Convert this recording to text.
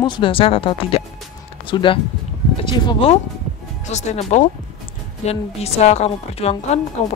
Sudah sehat atau tidak, sudah achievable, sustainable, dan bisa kamu perjuangkan, kamu.